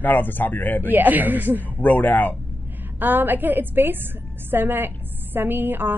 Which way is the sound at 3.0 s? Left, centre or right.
Right.